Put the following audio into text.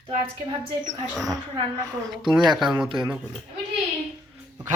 তো আজকে ভাবছি একটু খাসির মাংস রান্না করবো। তুমি একার মতো এনো কোনো। মিঠি।